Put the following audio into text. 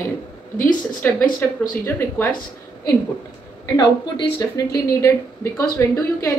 This step-by-step procedure requires input, and output is definitely needed, because when do you carry